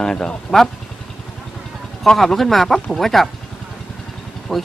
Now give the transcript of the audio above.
ไงต่อ ปั๊บ พอขับรถขึ้นมาปั๊บผมก็จับ